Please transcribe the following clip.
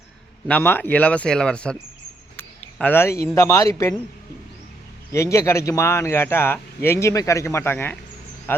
நம்ம இலவச இளவரசன். அதாவது இந்த மாதிரி பெண் எங்கே கிடைக்குமான்னு கேட்டால் எங்கேயுமே கிடைக்க மாட்டாங்க.